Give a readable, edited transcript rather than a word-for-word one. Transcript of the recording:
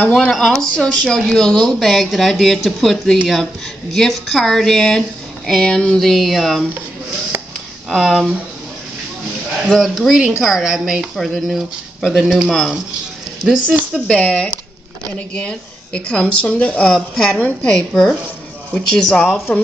I want to also show you a little bag that I did to put the gift card in and the greeting card I made for the new mom. This is the bag, and again, it comes from the pattern paper, which is all from